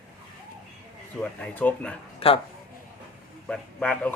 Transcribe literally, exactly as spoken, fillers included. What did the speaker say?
สวดให้ศพนะ ครับ บัดบาดเอา